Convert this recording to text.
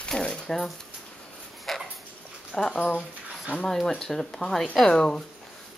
There we go. Uh-oh. Somebody went to the potty. Oh.